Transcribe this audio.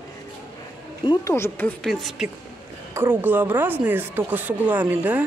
Ну, тоже, в принципе, круглообразные, только с углами, да?